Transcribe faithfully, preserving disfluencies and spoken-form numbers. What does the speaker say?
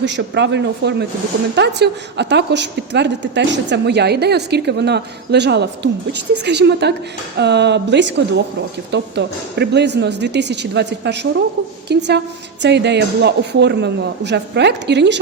Щоб правильно оформити документацію, а також підтвердити те, що це моя ідея, оскільки вона лежала в тумбочці, скажімо так, е, близько двох років. Тобто приблизно з дві тисячі двадцять першого року кінця ця ідея була оформлена вже в проект, і раніше.